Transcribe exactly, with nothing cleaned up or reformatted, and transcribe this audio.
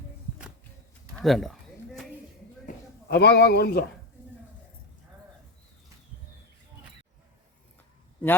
ഇത് കണ്ടോ? അത് വാங்க വാங்க, ഒരു നിമിഷം. ഞാൻ.